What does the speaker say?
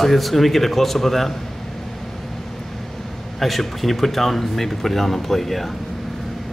Let me get a close-up of that. Actually, can you put down, maybe put it down on the plate, yeah.